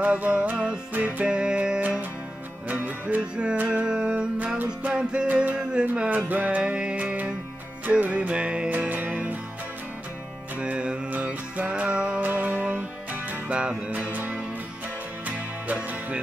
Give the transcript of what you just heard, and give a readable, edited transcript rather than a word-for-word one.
I was sleeping, and the vision that was planted in my brain still remains. In the sound, silence,